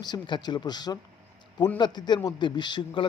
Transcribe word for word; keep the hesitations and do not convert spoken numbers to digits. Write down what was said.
হিমশিম খাচ্ছিল প্রশাসন। পুণ্যার্থীদের মধ্যে বিশৃঙ্খলা।